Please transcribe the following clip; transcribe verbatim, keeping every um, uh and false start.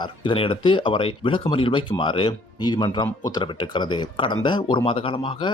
இதனையடுத்து அவரை விளக்கமறியல் வைக்குமாறு நீதிமன்றம் உத்தரவிட்டிருக்கிறது. கடந்த ஒரு மாத காலமாக.